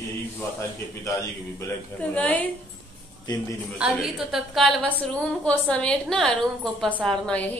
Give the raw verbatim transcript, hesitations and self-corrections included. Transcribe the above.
यही बात है, इनके पिताजी के भी ब्लैक है। तो गाइस तीन दिन में अभी तो तत्काल बस रूम को समेटना, रूम को पसारना, यही।